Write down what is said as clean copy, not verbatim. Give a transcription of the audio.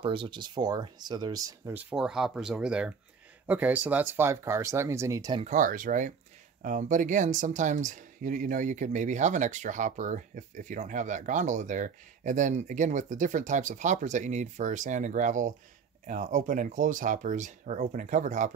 Which is 4. So there's 4 hoppers over there. Okay, so that's 5 cars. So that means I need 10 cars, right? But again, sometimes, you know, you could maybe have an extra hopper if you don't have that gondola there. And then again, with the different types of hoppers that you need for sand and gravel, open and closed hoppers or open and covered hoppers.